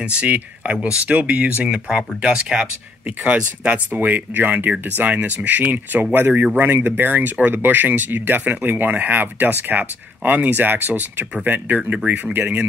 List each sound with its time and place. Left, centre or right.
0.0 s speech: right
2.2 s speech: centre
3.9 s speech: right